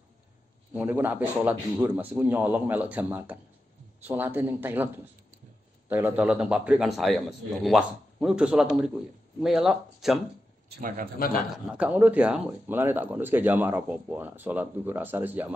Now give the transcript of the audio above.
Ngono iku nek ape salat zuhur, Mas, iku nyolong melok jam makan. Salate ning toilet, Mas. Toilet-toilet teng pabrik kan saya, Mas, luas. Ngono udah salat teng mriku ya. Melok jam makan. Makan. Nah, gak ngono diamuk. Mulane tak kono wis jamak ora apa-apa. Nek salat zuhur asar wis jamak.